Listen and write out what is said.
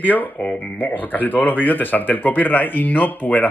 O casi todos los vídeos te salte el copyright y no puedas